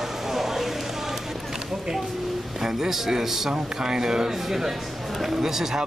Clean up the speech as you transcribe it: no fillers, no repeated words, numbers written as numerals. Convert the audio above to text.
And this is some kind of, this is how